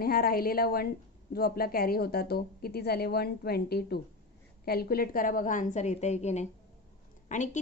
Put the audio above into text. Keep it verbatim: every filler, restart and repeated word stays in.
आणि हा राहिलेला वन जो आपला कॅरी होता तो किती झाले? One twenty two. Calculate करा, बघा आन्सर येत आहे की नाही. आणि.